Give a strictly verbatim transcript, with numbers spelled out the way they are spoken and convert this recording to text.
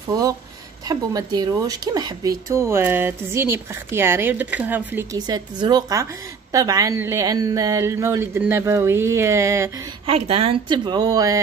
فوق، تحبوا ما ديروش كيما حبيتوا، تزيين يبقى اختياري. ودرت لهم في ليكيسات زروقه طبعا لأن المولد النبوي هكذا نتبعوا.